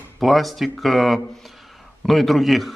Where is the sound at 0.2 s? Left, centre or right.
Centre.